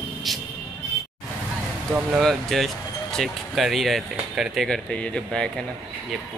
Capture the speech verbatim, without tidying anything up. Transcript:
तो हम लोग जस्ट चेक कर ही रहे थे, करते करते ये जो बैग है ना ये।